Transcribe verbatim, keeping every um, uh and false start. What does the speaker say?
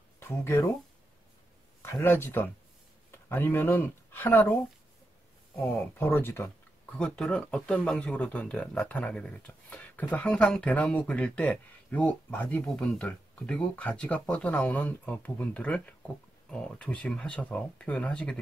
두 개로 갈라지던 아니면은 하나로 어, 벌어지던 그것들은 어떤 방식으로든 이제 나타나게 되겠죠. 그래서 항상 대나무 그릴 때 요 마디 부분들 그리고 가지가 뻗어나오는 어, 부분들을 꼭 어, 조심하셔서 표현하시게.